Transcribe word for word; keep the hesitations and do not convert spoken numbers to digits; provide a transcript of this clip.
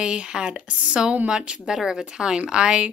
had so much better of a time. I